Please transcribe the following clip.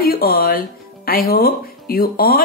You all? I hope you all